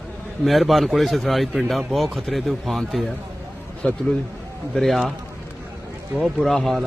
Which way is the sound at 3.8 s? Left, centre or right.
Centre.